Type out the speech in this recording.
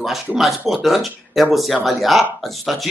Eu acho que o mais importante é você avaliar as estatísticas.